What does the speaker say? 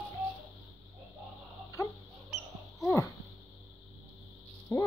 Oh.